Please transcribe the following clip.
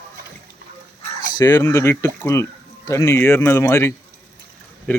சேர்ந்து வீட்டுக்குள் தண்ணி ஏறினது மாதிரி.